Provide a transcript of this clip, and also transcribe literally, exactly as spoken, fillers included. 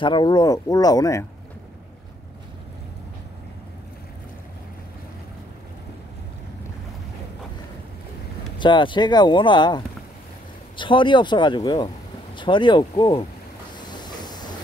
잘 올라, 올라오네요. 자, 제가 워낙 철이 없어 가지고요. 철이 없고.